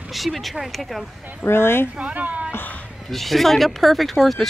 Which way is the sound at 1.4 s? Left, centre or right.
Left.